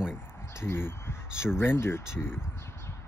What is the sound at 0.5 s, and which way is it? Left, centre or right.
Speech, left.